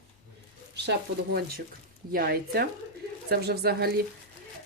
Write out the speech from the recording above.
Ще подгончик яйця. Це вже взагалі.